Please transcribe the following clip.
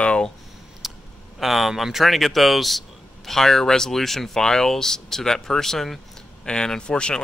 So I'm trying to get those higher resolution files to that person, and unfortunately